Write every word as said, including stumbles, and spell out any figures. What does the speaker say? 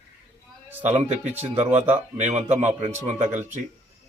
స్థలం తెప్పించిన తర్వాత మేమంతా మా ఫ్రెండ్స్ అంతా కలిసి.